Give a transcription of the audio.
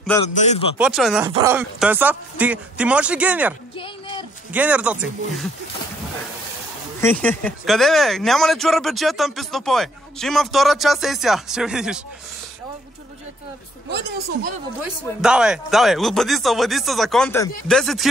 Да идва. Почвай да направим. Той сав, ти можеш ли гейнер? Гейнер. Гейнер, доци. Къде бе? Няма ли чорапеджията на Писнопой? Ще има втора част, ей сега, ще видиш. Може да му се обада да бой си, бе. Давай, давай, обади се за контент. 10.